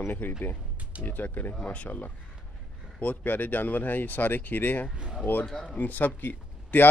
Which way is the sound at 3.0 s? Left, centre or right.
Left.